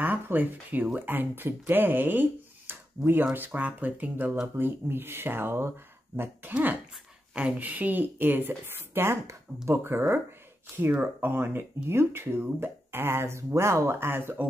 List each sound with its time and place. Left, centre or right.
0.0 s speech: right